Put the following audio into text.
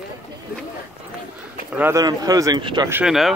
A rather imposing structure, no?